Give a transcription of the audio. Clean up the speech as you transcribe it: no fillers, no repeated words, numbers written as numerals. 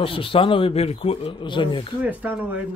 Su stanovi bili za njega. Tu je stanovao.